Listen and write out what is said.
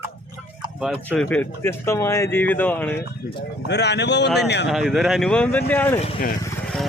വ്യത്യസ്തമായ ജീവിതമാണ്. ഇതൊരു അനുഭവം തന്നെയാണ്. ഇതൊരു അനുഭവം തന്നെയാണ്.